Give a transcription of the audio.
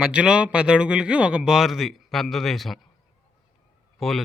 మధ్యలో 10 అడుగులకి ఒక బారుది పెద్ద దేశం పోల్.